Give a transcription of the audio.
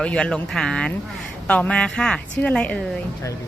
หยวนหลงฐาน ต่อมาค่ะ ชื่ออะไรเอ่ย ชัย